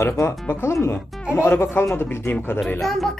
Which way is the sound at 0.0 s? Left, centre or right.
Left.